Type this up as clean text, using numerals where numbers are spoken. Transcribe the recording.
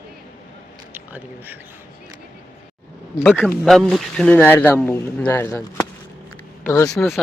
Hadi görüşürüz. Bakın ben bu tütünü nereden buldum, nereden? Anasını.